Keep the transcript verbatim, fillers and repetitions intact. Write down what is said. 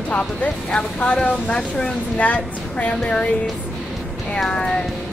Top of it, avocado, mushrooms, nuts, cranberries, and